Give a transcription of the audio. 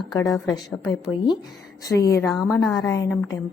అక్కడ fresh up అయిపోయి Shri Ramanarayanam temple.